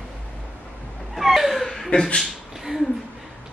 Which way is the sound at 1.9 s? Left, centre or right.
Centre.